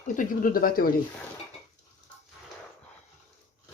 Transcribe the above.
І тоді буду давати олій.